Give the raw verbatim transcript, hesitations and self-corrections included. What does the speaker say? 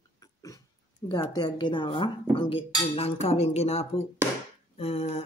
ගාතයක් ගෙනාවා. මං ලංකාවෙන් ගෙනාපු.